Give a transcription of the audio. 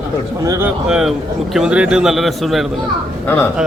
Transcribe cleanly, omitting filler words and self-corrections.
മനോജേട്ടാ, മുഖ്യമന്ത്രിയായിട്ട് നല്ല രസമുണ്ടായിരുന്നല്ലോ. ആണോ?